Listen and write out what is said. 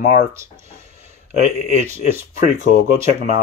Marked. It's pretty cool. Go check them out.